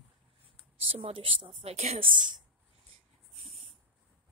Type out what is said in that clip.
Some other stuff, I guess.